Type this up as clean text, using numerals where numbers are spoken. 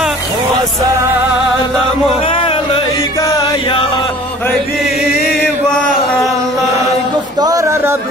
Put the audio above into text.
وسلام علیک یا حبیب اللہ۔ گفتار عرب۔